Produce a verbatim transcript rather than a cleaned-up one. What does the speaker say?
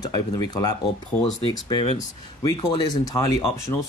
To open the Recall app or pause the experience. Recall is entirely optional.